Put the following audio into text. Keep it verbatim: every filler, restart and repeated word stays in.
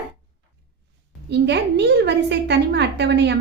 இங்க நீள் வரிசை தனிம அட்டவணை.